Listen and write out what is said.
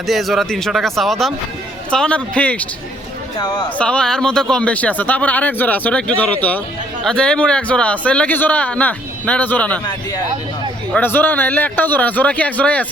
এই জোড়া 300 টাকা চাওয়া দাম, চাওয়া না ফিক্সড? চাওয়া, এর মধ্যে কম বেশি আছে। তারপর আরেক জোড়া আছে, ওটা একটু ধরো তো। আচ্ছা, এই মোড়ে এক জোড়া আছে, এলা কি জোড়া? না না, এটা জোড়া না, ওটা জোড়া না, এলে একটা জোড়া। জোড়া কি এক জোড়াই আছে?